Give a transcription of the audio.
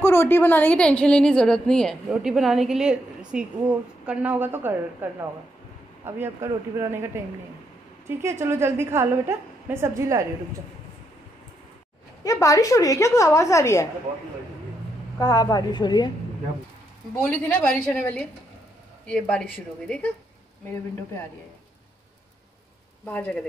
आपको रोटी बनाने की टेंशन लेने की ज़रूरत नहीं है। रोटी बनाने के लिए सीख वो करना होगा तो करना होगा, अभी आपका रोटी बनाने का टाइम नहीं है, ठीक है। चलो जल्दी खा लो बेटा, मैं सब्जी ला रही हूँ, रुक जाओ। ये बारिश हो रही है क्या? कोई आवाज़ आ रही है? कहाँ बारिश हो रही है? बोली थी ना बारिश आने वाली है, ये बारिश शुरू हो गई, देखा मेरे विंडो पे आ रही है, बाहर जाके।